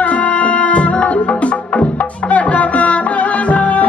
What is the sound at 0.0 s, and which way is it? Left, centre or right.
Music, left.